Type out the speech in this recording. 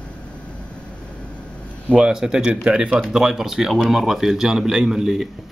وستجد تعريفات drivers في أول مرة في الجانب الأيمن.